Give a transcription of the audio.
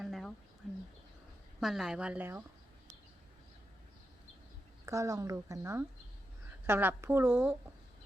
แล้ว มันหลายวันแล้ว ก็ลองดูกันเนาะ สำหรับผู้รู้